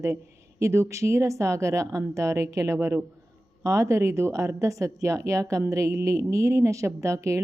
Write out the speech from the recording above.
ಇದು ಕ್ಷೀರಸಾಗರ ಅಂತಾರೆ ಕೆಲವರು. ಆದರಿದು ಅರ್ಧ ಸತ್ಯ. ಯಾಕಂದ್ರೆ ಇಲ್ಲಿ ನೀರಿನ ಶಬ್ದ.